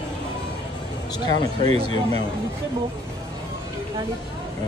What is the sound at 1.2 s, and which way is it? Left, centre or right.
Speech, right.